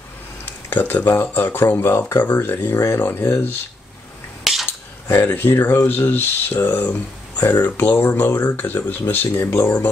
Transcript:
Got the chrome valve covers that he ran on his. I added heater hoses. I added a blower motor because it was missing a blower motor.